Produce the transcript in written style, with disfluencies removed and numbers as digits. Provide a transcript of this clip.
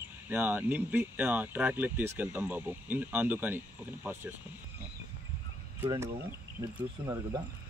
నింపి ట్రాక్లోకి తీసుకెళ్తాం బాబు. అందుకని ఓకేనా, పాస్ చేసుకోండి. చూడండి బాబు, మీరు చూస్తున్నారు కదా.